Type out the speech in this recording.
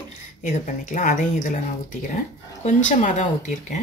இது பண்ணிக்கலாம். அதையும் இதில் நான் ஊற்றிக்கிறேன். கொஞ்சமாக தான் ஊற்றிருக்கேன்.